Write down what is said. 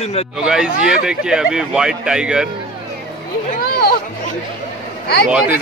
तो गाइस ये देखिए अभी व्हाइट टाइगर बहुत ही।